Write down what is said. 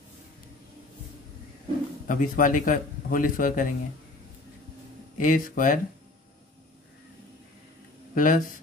अब इस वाले का होल स्क्वायर करेंगे, a square plus.